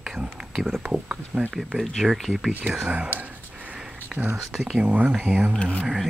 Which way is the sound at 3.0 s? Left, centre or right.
Right.